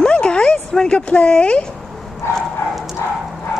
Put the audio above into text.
Come on, guys. You want to go play?